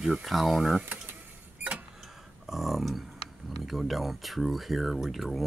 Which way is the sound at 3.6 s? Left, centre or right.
Centre.